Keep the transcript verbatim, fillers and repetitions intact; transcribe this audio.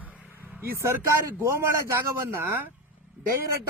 ಈ ಸರ್ಕಾರಿ ಗೋಮಾಳ ಜಾಗವನ್ನ ಡೈರೆಕ್ಟ್.